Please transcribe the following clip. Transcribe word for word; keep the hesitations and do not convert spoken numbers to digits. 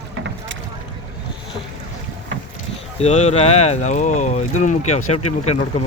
ಇದು ಇವರೇ, ನಾವು ಇದನ್ನು ಮುಖ್ಯ, ಸೇಫ್ಟಿ ಮುಖ್ಯ ನೋಡ್ಕೊಬೇಕು.